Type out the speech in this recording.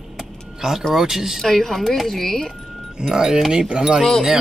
Cockroaches? Are you hungry? Did you eat? No, I didn't eat, but I'm not eating now.